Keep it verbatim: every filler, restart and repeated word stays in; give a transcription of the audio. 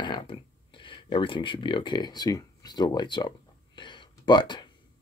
Happen. Everything should be okay. See, still lights up. But